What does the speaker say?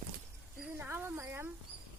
இது நாவமரம்.